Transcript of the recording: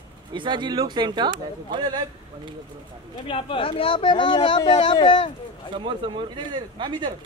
Isha ji, look centre. Ma'am यहाँ पे, ma'am यहाँ पे, यहाँ पे। समोर समोर, इधर इधर मैम इधर।